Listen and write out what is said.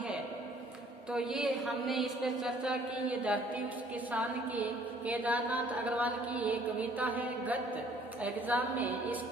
है। तो ये हमने इस पर चर्चा की। ये धरती उस किसान की केदारनाथ अग्रवाल की ये कविता है। गत एग्जाम में इस